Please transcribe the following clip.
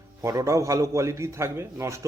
ফটোটাও ভালো কোয়ালিটির থাকবে, নষ্ট।